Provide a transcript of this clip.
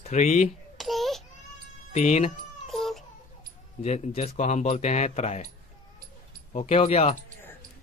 3 3, जिसको हम बोलते हैं त्राए। ओके हो गया।